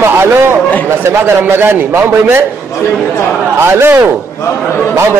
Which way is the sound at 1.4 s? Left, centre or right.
Right.